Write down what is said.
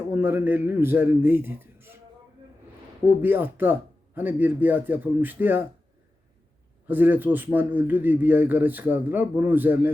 Onların elinin üzerindeydi diyor. O biatta, hani bir biat yapılmıştı ya, Hazreti Osman öldü diye bir yaygara çıkardılar. Bunun üzerine.